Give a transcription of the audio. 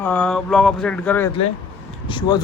Blog वापस edit करायला घेतले. शिवा.